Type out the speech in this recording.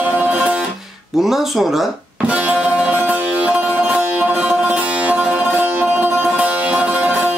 Bundan sonra.